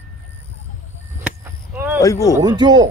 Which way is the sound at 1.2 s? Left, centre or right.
Centre.